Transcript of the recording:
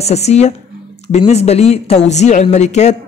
أساسية بالنسبة لتوزيع الملكات.